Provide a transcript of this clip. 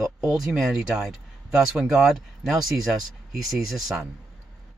The old humanity died. Thus, when God now sees us, he sees his Son.